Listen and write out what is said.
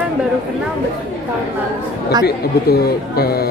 Baru kenal tahun lalu. Tapi butuh.